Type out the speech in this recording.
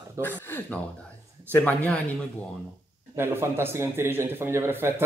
No, dai. Sei magnanimo e buono. Bello, fantastico, intelligente, famiglia perfetta.